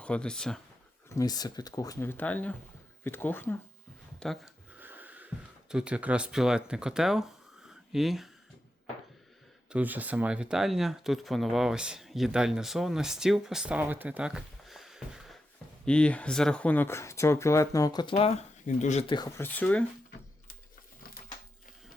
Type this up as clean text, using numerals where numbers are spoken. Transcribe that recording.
Знаходиться місце під кухню, вітальню, під кухню. Так. Тут якраз пілетний котел і тут же сама вітальня, тут планувалась їдальня зона, стіл поставити, так. І за рахунок цього пілетного котла він дуже тихо працює.